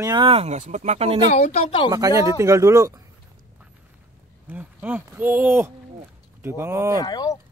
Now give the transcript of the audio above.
Ya, nggak sempat makan ini. Makanya ditinggal dulu. Wow, gede banget.